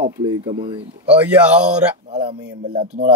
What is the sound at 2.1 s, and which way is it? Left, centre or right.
Speech, centre.